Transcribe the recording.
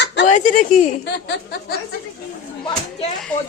হয়েছে কি?